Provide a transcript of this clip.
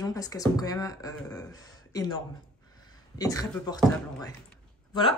Parce qu'elles sont quand même énormes et très peu portables en vrai. Voilà.